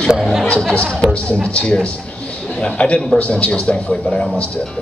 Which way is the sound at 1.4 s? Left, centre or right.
Left.